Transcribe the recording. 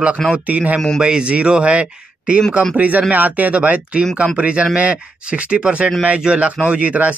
लखनऊ 3 है, मुंबई 0 है। Team comparison में आते हैं तो भाई टीम कंपैरिजन में 60% मैच जो है लखनऊ जीत रहा है,